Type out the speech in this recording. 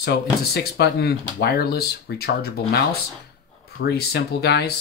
So it's a 6-button wireless rechargeable mouse. Pretty simple, guys.